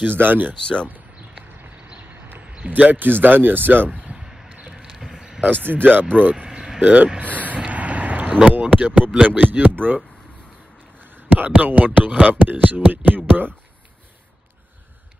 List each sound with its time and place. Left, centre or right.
0.0 s speech: right
2.4 s a sound: right
2.8 s speech: right
4.2 s a sound: centre
5.4 s speech: right
6.3 s vehicle: right
6.8 s speech: right
7.2 s a sound: right
8.5 s speech: right
11.1 s speech: right